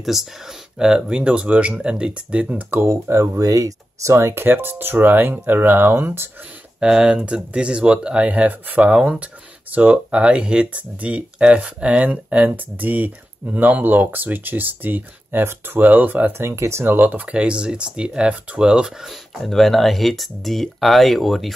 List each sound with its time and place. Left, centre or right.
0.0 s speech: centre
0.7 s speech: centre
2.8 s speech: right
4.5 s speech: right
6.8 s speech: centre; by 16.8 s right
16.8 s speech: right
17.3 s speech: right
19.0 s speech: centre